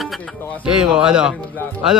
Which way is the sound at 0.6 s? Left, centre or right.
Centre.